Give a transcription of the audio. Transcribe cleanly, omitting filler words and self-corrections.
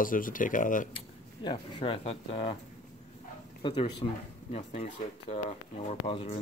Positives to take out of that? Yeah, for sure. I thought there were some things that were positive.